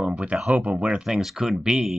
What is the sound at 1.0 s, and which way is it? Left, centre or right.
Speech, centre.